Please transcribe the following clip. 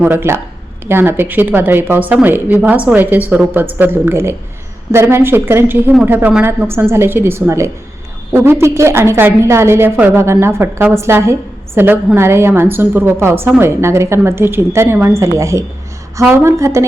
उरकला. या अनपेक्षित वादळी पावसामुळे विवाह सोहळ्याचे स्वरूपच बदलून गेले. दरम्यान शेतकऱ्यांचेही मोठ्या प्रमाणात नुकसान झाल्याचे दिसून आले. उभी पिके आणि काढणीला आलेल्या फळबागांना फटका बसला आहे. सलग होणाऱ्या या मान्सूनपूर्व पावसामुळे नागरिकांमध्ये चिंता निर्माण झाली आहे. हवामान खात्याने.